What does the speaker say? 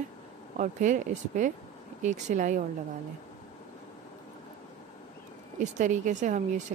और फिर इस पे एक सिलाई और लगा लें। इस तरीके से हम ये।